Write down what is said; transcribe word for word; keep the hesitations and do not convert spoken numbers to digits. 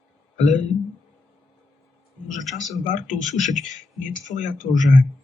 Ale może czasem warto usłyszeć, nie twoja to rzecz.